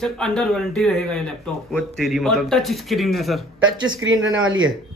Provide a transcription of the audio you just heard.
Sir under warranty रहेगा ये laptop. वो तेरी मतलब टच स्क्रीन है sir, touch screen रहने वाली है।